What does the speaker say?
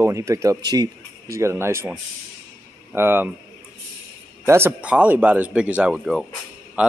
And he picked up cheap. He's got a nice one. That's probably about as big as I would go. I